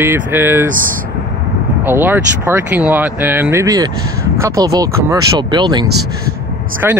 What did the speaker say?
Is a large parking lot and maybe a couple of old commercial buildings. It's kind